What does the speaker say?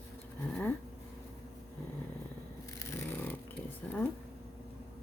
자, 이렇게 해서.